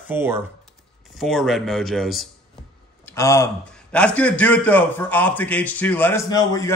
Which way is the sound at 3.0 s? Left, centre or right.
Centre.